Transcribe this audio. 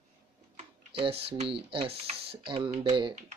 SVS MB.